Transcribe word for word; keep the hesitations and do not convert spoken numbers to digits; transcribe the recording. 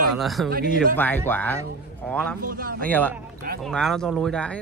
Bảo là ghi được vài quả khó lắm anh em ạ. Bóng đá nó do lối đá.